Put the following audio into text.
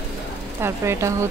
তারপর এটা।